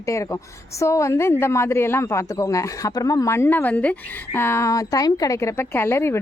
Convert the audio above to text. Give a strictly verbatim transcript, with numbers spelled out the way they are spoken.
இருக்கும். ஸோ வந்து இந்த மாதிரியெல்லாம் பார்த்துக்கோங்க. அப்புறமா மண்ணை வந்து டைம் கிடைக்கிறப்ப கிளறி விடு.